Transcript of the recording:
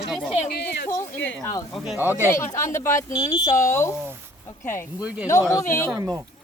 Just say we just pull and it's out. Okay. Okay, it's on the button, so okay. No moving.